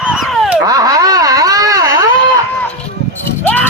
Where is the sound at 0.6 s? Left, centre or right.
Centre.